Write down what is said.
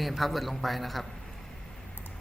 Password ลงไปนะครับ